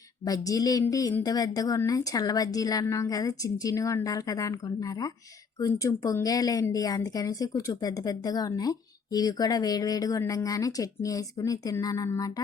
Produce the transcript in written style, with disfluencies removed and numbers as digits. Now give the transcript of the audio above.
బజ్జీలు ఏంటి ఇంత పెద్దగా ఉన్నాయి, చల్ల బజ్జీలు అన్నాం కదా, చిన్న చిన్నగా ఉండాలి కదా అనుకుంటున్నారా? కొంచెం పొంగేలేండి, అందుకనేసి కొంచెం పెద్ద పెద్దగా ఉన్నాయి. ఇవి కూడా వేడివేడిగా ఉండంగానే చట్నీ వేసుకుని తిన్నాను అనమాట.